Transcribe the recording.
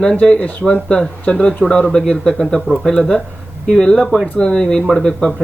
ಧನಂಜಯ್ ಯಶವಂತ್ ಚಂದ್ರಚೂಡ ಅವ್ರ ಬಗ್ಗೆ ಇರ್ತಕ್ಕಂಥ ಪ್ರೊಫೈಲ್ ಅದ. ಇವೆಲ್ಲ ಪಾಯಿಂಟ್ಸ್ಗಳನ್ನ ನೀವು ಏನು ಮಾಡಬೇಕಪ್ಪ?